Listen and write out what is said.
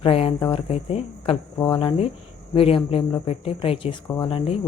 Fry అయ్యేంత వరకు అయితే కలుపుకోవాలండి. మీడియం ఫ్లేమ్లో పెట్టి ఫ్రై చేసుకోవాలండి.